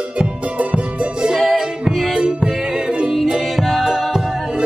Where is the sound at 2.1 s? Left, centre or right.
Right.